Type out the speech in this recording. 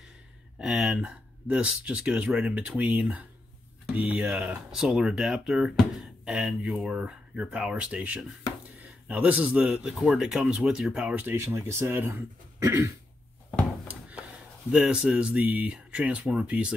And this just goes right in between the solar adapter and your power station. Now this is the cord that comes with your power station, like I said. This is the transformer piece.